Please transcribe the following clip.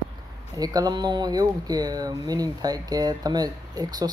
એ કલમનું એવું કે મિનિંગ થાય કે તમે 100.